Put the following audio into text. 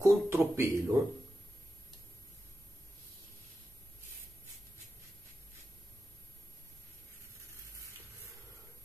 Contropelo.